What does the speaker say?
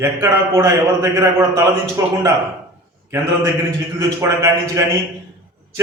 ఎక్కడా కూడా ఎవరి దగ్గర కూడా తలదించుకోకుండా కేంద్రం దగ్గర నుంచి నిధులు తెచ్చుకోవడం కాడి నుంచి కానీ.